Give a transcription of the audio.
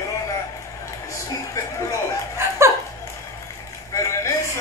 Llorona es un temblor. Pero en eso.